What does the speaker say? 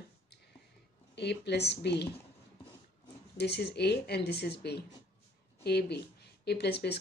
A plus B, this is A and this is B, A B, A plus B.